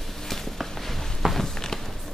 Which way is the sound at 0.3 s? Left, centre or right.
Centre.